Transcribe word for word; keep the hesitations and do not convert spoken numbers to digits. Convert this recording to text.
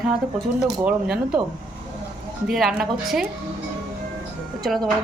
এখানে তো প্রচণ্ড গরম জানো তো, দিয়ে রান্না করছে। তো চলো তোমাদের।